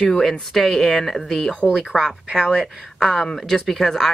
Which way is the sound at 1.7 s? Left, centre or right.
Centre.